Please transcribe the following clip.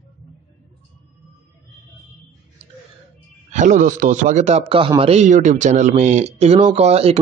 Hello दोस्तों, स्वागत है आपका हमारे यूट्यूब चैनल में। इग्नू का एक